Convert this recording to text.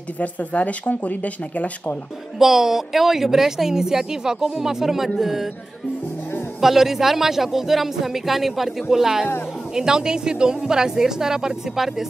Diversas áreas concorridas naquela escola. Bom, eu olho para esta iniciativa como uma forma de valorizar mais a cultura moçambicana em particular. Então tem sido um prazer estar a participar desse